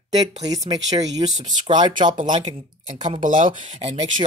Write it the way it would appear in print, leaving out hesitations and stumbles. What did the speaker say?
Please make sure you subscribe, drop a like, and comment below, and make sure you